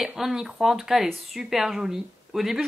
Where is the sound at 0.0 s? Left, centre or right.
Centre.